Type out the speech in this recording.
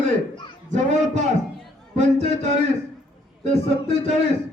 जवळपास 45 ते 47.